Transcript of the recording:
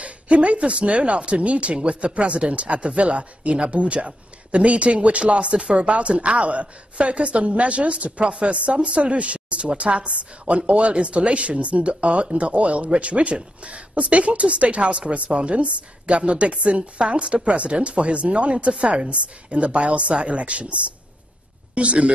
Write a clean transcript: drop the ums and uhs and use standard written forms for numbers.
He made this known after meeting with the president at the villa in Abuja. The meeting, which lasted for about an hour, focused on measures to proffer some solutions to attacks on oil installations in the oil-rich region. Well, speaking to State House correspondents, Governor Dickson thanked the president for his non-interference in the Bayelsa elections. In the